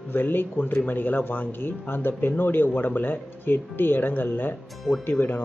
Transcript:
வெள்ளை கொன்றை மணிகளை வாங்கி அந்த பெண்ணுடைய உடம்புல 8 இடங்கள்ல ஒட்டி விடணும்.